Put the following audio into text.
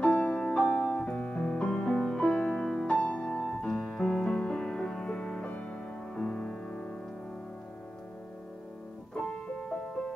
(no speech)